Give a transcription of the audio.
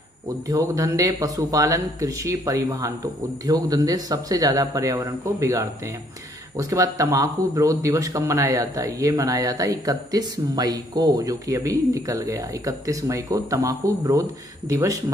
उद्योग धंधे, पशुपालन, कृषि, परिवहन। तो उद्योग धंधे सबसे ज्यादा पर्यावरण को बिगाड़ते हैं। उसके बाद तंबाकू विरोध दिवस कब मनाया जाता है? ये मनाया जाता है 31 मई को, जो कि अभी निकल गया। 31 मई को तंबाकू विरोध दिवस।